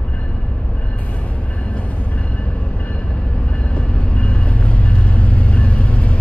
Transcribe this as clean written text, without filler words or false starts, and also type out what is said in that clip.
(no speech)